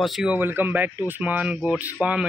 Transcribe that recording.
Welcome back to Usman goats farm.